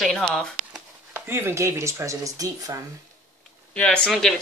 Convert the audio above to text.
Straight in half. Who even gave you this present? It's deep, fam. Yeah, someone gave it.